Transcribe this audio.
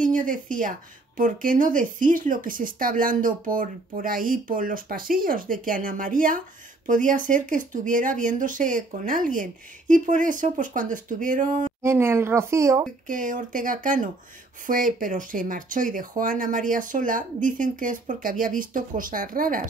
Decía, ¿por qué no decís lo que se está hablando por ahí, por los pasillos, de que Ana María podía ser que estuviera viéndose con alguien? Y por eso, pues cuando estuvieron en el Rocío, que Ortega Cano fue, pero se marchó y dejó a Ana María sola, dicen que es porque había visto cosas raras.